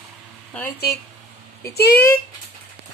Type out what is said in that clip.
Mana Icik? Icik.